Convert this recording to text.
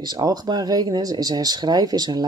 Is algebra rekenen, is herschrijven, is een